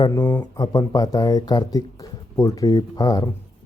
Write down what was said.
मित्रांनो, आपण पाहताय कार्तिक पोल्ट्री फार्म.